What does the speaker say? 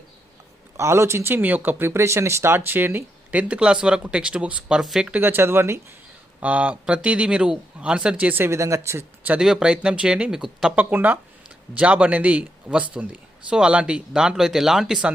ఆలోచించి మీ యొక్క ప్రిపరేషన్ని స్టార్ట్ చేయండి. 10th class వరకు టెక్స్ట్ బుక్స్ పర్ఫెక్ట్గా చదవండి. ప్రతిదీ మీరు ఆన్సర్ చేసే విధంగా చదివే ప్రయత్నం చేయండి. మీకు తప్పకుండా జాబ్ అనేది వస్తుంది. సో అలాంటి దాంట్లో అయితే ఎలాంటి